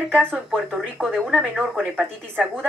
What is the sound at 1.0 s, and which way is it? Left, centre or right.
Speech, centre.